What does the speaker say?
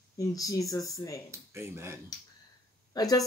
In Jesus' name. Amen. I just